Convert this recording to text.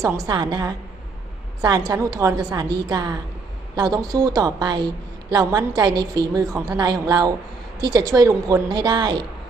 สองศาลนะคะ ศาลชั้นอุทธรณ์กับศาลฎีกา เราต้องสู้ต่อไป เรามั่นใจในฝีมือของทนายของเราที่จะช่วยลุงพลให้ได้